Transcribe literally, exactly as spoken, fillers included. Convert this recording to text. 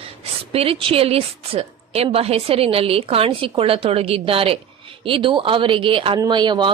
ಸ್ಪಿರಿಚುಯಲಿಸ್ಟ್ಸ್ ಎಂಬ ಹೆಸರಿನಲ್ಲಿ ಕಾಣಿಸಿಕೊಳ್ಳತೊಡಗಿದ್ದಾರೆ. ಇದು ಅವರಿಗೆ ಅನ್ವಯವಾಗುವುದಿಲ್ಲ.